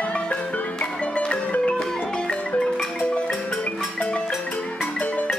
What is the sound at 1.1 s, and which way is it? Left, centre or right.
Music, left.